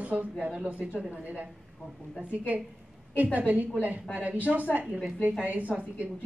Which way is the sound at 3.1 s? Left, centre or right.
Right.